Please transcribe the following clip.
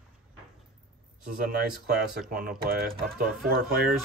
This is a nice classic one to play. Up to 4 players.